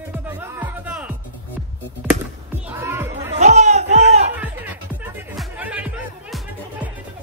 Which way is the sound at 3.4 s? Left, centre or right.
Centre.